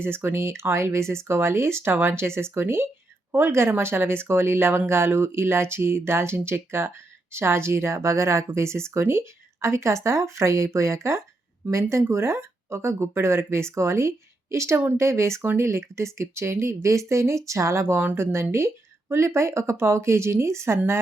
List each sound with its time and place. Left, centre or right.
0.0 s speech: right
17.9 s speech: right